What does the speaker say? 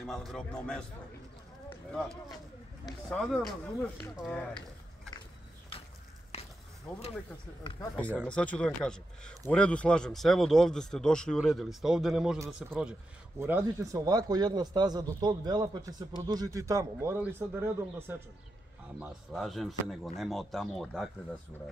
Imalo grobno mesto. Da. I sada, razumeš, dobro, neka se... Kako? Sad ću da vam kažem. U redu, slažem se. Evo do ovde ste došli, uredili ste. Ovde ne može da se prođe. Uradite se ovako jedna staza do tog dela, pa će se produžiti tamo. Mora li sad da redom da sečemo? Ama slažem se, nego nema od tamo odakle da se uradi.